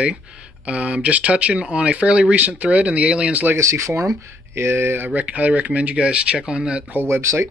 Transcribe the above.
Just touching on a fairly recent thread in the Aliens Legacy Forum. I highly recommend you guys check on that whole website.